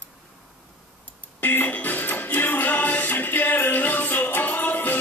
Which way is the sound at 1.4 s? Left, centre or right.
Left.